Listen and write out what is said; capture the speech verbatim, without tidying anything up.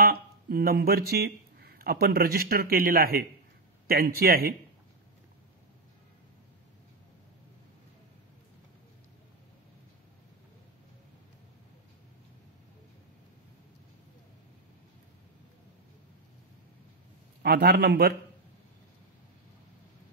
नंबरची आपण रजिस्टर केलेला आहे त्यांची आहे. आधार नंबर.